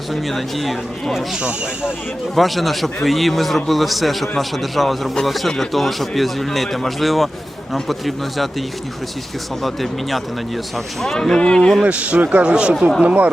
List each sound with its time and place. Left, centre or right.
0.1 s a man's voice: centre
2.3 s a man's voice: centre
9.6 s a man's voice: centre
11.8 s speech: right